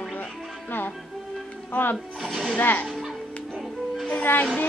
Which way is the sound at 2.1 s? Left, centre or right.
Centre.